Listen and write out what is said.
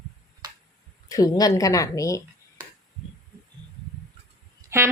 ถือเงินขนาดนี้ ห้าม